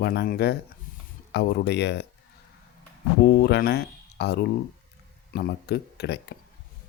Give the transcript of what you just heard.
வணங்க அவருடைய பூரண அருள் நமக்கு கிடைக்கும்.